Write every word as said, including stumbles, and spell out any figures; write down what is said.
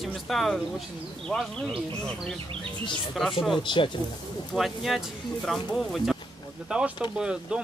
Места очень важны, и нужно их хорошо тщательно уплотнять, утрамбовывать. Вот, для того, чтобы дом